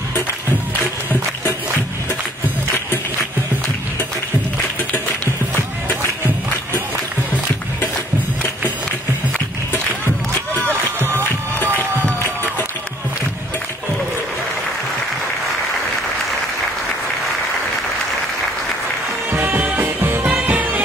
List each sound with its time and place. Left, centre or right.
2.7 s music: left
19.3 s music: right
20.2 s music: right